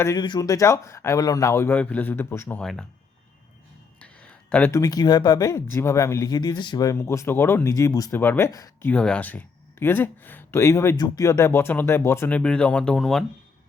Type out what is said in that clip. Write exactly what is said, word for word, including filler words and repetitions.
কাছে যদি শুনতে চাও, আমি বললাম না, ওইভাবে ফিলোসফিতে প্রশ্ন হয় না। তাহলে তুমি কীভাবে পাবে? যেভাবে আমি লিখে দিয়েছি সেভাবে মুখস্থ করো, নিজেই বুঝতে পারবে কীভাবে আসে, ঠিক আছে? তো এইভাবে যুক্তি অধ্যায়, বচন অধ্যায়, বচনের বিরুদ্ধে অমাধ্য হনুমান।